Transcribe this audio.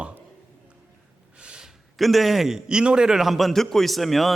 근데 이 노래를 한번 듣고 있으면